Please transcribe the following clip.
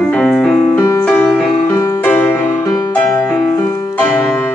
(no speech)